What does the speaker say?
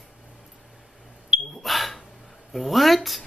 What?